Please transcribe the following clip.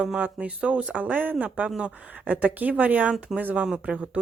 Томатний соус, але, напевно, такий варіант ми з вами приготуємо.